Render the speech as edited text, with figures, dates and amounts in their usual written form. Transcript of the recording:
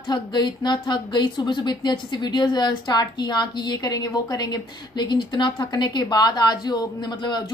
थक गई, इतना थक गई, सुबह सुबह इतनी अच्छी सी वीडियो स्टार्ट की, हाँ कि ये करेंगे वो करेंगे, लेकिन जितना थकने के बाद आज मतलब।